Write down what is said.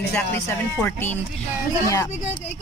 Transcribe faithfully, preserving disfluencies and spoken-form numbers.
Exactly seven fourteen. Yeah.